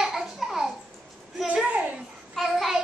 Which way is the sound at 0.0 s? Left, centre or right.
Centre.